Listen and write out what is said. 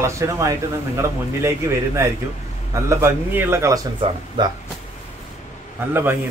കളക്ഷനുമായിട്ട് നിങ്ങളുടെ മുന്നിലേക്ക് വരുന്നതായിരിക്കും. നല്ല ഭംഗിയുള്ള കളക്ഷൻസ് ആണ്. ഇതാ നല്ല ഭംഗി.